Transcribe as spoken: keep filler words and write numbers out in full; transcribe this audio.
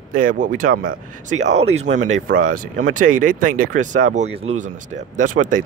Yeah, what we talking about. See, all these women, they frauds. I'm gonna tell you, they think that Cris Cyborg is losing a step. That's what they